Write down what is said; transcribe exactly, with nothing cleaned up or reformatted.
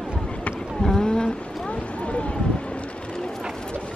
Đó.